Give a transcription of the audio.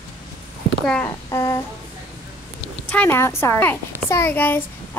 Time out, sorry. Alright, sorry guys.